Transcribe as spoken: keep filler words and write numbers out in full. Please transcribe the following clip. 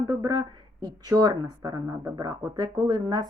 Добра і чорна сторона добра. Оце коли в нас